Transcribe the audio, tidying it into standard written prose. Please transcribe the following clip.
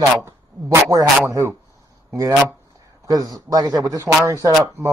What, where, how, and who, you know? Because, like I said, with this wiring setup,